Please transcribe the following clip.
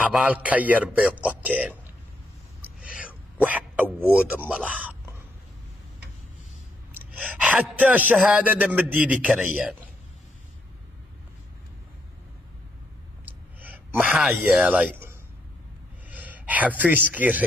Xabaal ka yar bay qoteen. Wax awooda ma laha, xataa shahaadada ma diidi karayaan. Maxaa yeelay xafiiskii.